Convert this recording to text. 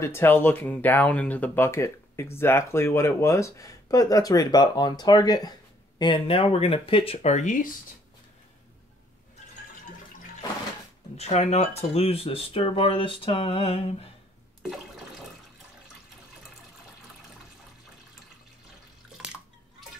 To tell looking down into the bucket exactly what it was, but that's right about on target. And now we're going to pitch our yeast and try not to lose the stir bar this time.